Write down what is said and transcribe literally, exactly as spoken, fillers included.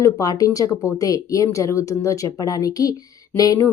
పాటించకపోతే ఏం జరుగుతుందో చెప్పడానికి నేను.